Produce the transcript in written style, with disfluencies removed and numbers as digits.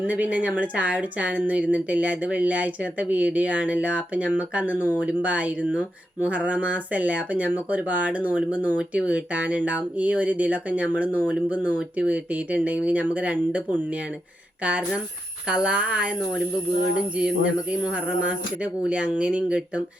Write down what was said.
ഇന്ന് പിന്നെ നമ്മൾ ചായ കുടിച്ചാനൊന്നും ഇരുന്നിട്ടില്ല. ഇത് വെള്ളിയാഴ്ചത്തെ വീഡിയോ ആണല്ലോ. അപ്പം ഞമ്മക്കന്ന് നോലുമ്പായിരുന്നു, മുഹറം മാസമല്ലേ. അപ്പം ഞമ്മക്ക് ഒരുപാട് നോലുമ്പ് നോറ്റി വീട്ടാനുണ്ടാവും. ഈ ഒരു ഇതിലൊക്കെ നമ്മൾ നോലുമ്പ് നോറ്റി വീട്ടിയിട്ടുണ്ടെങ്കിൽ നമുക്ക് രണ്ട് പുണ്യമാണ്. കാരണം കലാ ആയ നോലുമ്പ് വീടും ചെയ്യും, നമുക്ക് ഈ മുഹറം മാസത്തിന്റെ കൂലി അങ്ങനെയും കിട്ടും.